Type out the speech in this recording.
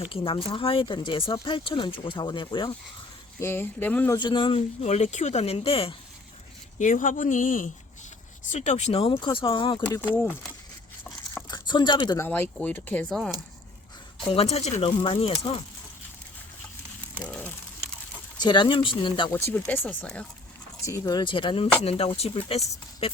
여기 남사 화훼단지에서 8,000원 주고 사온 애고요. 예, 레몬로즈는 원래 키우던 애인데 얘 화분이 쓸데없이 너무 커서, 그리고 손잡이도 나와 있고 이렇게 해서 공간 차지를 너무 많이 해서 제라늄 심는다고 집을 뺐었어요. 집을 제라늄 심는다고 집을.